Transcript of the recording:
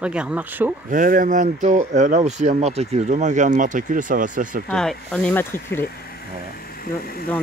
Regarde, Marchaux. Reglemento, là aussi un matricule. Demain un matricule, ça va s'accepter. Ah oui, on est matriculé. Voilà. Dans